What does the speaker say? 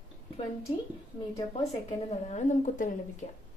20 metre per second എന്നുള്ളതാണ് നമുക്ക് ഉത്തരം ലഭിക്കുക.